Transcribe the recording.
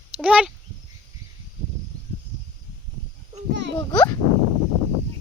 घर बघू.